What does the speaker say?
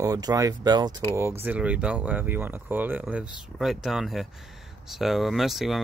Or drive belt or auxiliary belt, whatever you want to call it, lives right down here. So mostly when